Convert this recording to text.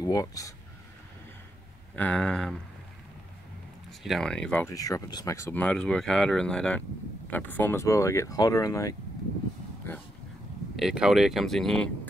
Watts. So you don't want any voltage drop, it just makes the motors work harder and they don't perform as well. They get hotter and they, yeah, cold air comes in here,